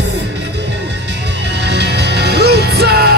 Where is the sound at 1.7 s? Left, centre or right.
Right.